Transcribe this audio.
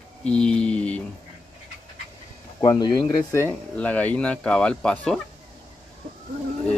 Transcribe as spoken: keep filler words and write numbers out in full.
Y cuando yo ingresé, la gallina cabal pasó.